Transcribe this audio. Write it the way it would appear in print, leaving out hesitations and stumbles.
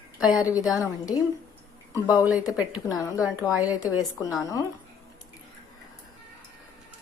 తయారీ విధానం అండి. బౌల్ అయితే పెట్టుకున్నాను, దాంట్లో ఆయిల్ అయితే వేసుకున్నాను.